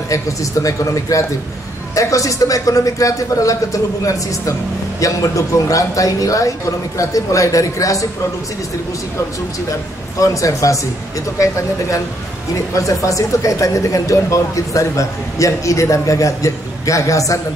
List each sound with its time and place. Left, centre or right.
0.1 s speech: left
10.2 s speech: left
12.7 s speech: left